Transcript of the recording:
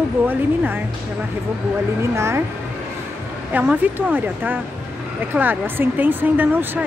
Revogou a liminar. Ela revogou a liminar. É uma vitória, tá? É claro, a sentença ainda não saiu.